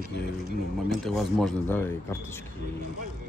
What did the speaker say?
Ну, моменты возможны, да, и карточки, и